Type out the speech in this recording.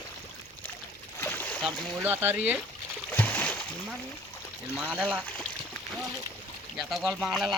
Sampulo atari eh. Malela. Yata kol malela.